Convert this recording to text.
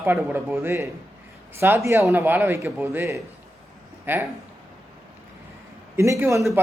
சாப்பாடு போட போகுது? சாதியா உன்னை வாழ வைக்க போகுது? இன்றைக்கும் வந்து.